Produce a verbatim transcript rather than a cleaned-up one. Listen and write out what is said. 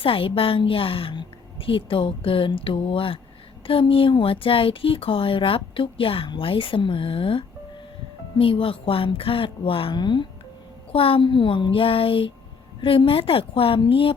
สัยบางอย่างที่โตเกินตัว เธอมีหัวใจที่คอยรับทุกอย่างไว้เสมอ ไม่ว่าความคาดหวัง ความห่วงใย หรือแม้แต่ความเงียบ